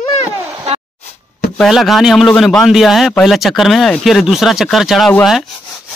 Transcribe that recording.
पहला घानी हम लोगों ने बांध दिया है पहला चक्कर में, फिर दूसरा चक्कर चढ़ा हुआ है।